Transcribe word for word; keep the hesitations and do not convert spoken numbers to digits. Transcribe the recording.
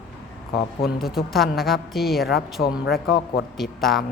ขอบคุณทุกๆท่านนะครับที่รับชมและก็กดติดตาม